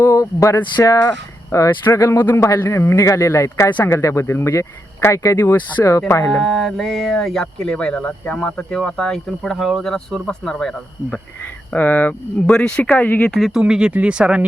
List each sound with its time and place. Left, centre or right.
0.2 s a sound: left
0.5 s speech: left
1.5 s speech: left
3.7 s speech: left
3.9 s speech: left
5.4 s speech: left
6.4 s speech: centre
11.7 s speech: centre
12.5 s speech: centre
12.8 s speech: centre
13.3 s speech: centre
13.6 s speech: centre